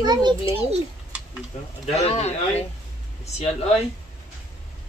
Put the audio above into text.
Mo blink? Dito. Adara di ay. Sial ay.